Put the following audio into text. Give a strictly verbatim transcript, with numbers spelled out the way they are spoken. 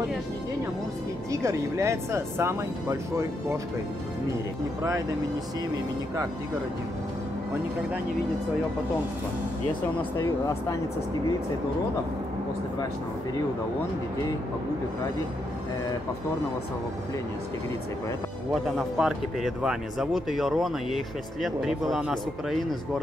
Сегодняшний день амурский тигр является самой большой кошкой в мире. Ни прайдами, ни семьями, никак. Тигр один. Он никогда не видит свое потомство. Если он останется с тигрицей до родов, после брачного периода, он детей погубит ради э, повторного совокупления с тигрицей. Поэтому вот она в парке перед вами. Зовут ее Рона, ей шесть лет. Прибыла она с Украины, с города.